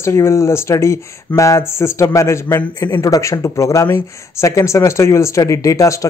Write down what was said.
You will study math, system management, introduction to programming. Second semester you will study data structure.